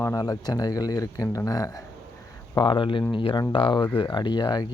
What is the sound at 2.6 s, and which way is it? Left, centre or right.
Speech, left.